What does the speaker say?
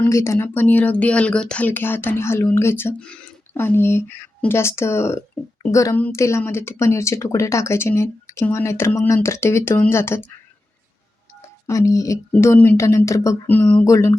घेताना पनीर अगदी अलगद हलक्या हाताने हलवून घ्यायचं आणि जास्त गरम तेलामध्ये ते पनीरचे तुकडे टाकायचे नाहीत किंवा नाहीतर मग नंतर ते वितळून जातात. आणि 1-2 मिनटानंतर बघ गोल्डन.